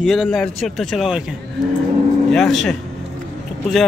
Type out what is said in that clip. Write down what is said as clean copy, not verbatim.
Yelinlari o'rtacharoq ekan. Yaxshi. 9,5.